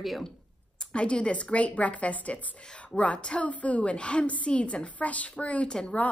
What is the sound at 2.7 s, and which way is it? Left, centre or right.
Speech, left.